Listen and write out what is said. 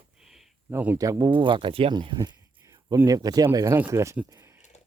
น้องหูจักบูว่ากระเทียมนี่ ผมเหน็บกระเทียมไปกำลังเกิด